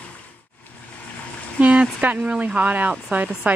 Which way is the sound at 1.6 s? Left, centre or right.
Centre.